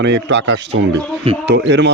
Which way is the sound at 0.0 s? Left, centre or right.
Right.